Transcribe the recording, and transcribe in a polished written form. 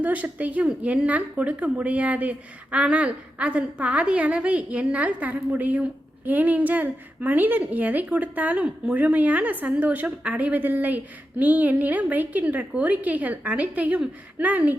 சந்தோஷத்தையும் என்னால் கொடுக்க முடியாது. ஆனால் அதன் பாதி அளவை என்னால் தர முடியும். ஏனென்றால் மனிதன் எதை கொடுத்தாலும் முழுமையான சந்தோஷம் அடைவதில்லை. நீ என்னிடம் வைக்கின்ற கோரிக்கைகள் அனைத்தையும் நான்